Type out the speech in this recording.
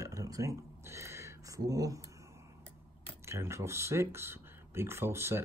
I don't think. 4, counter off 6, big false set.